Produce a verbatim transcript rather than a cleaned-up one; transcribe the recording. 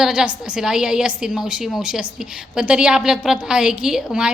जरा जास्त असेल, आई आई असतील, मावशी मावशी असती, पण तरी आपल्यात प्रथा आहे की माय.